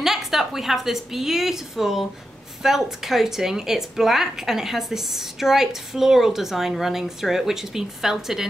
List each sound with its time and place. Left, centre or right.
0.0 s a woman's voice: centre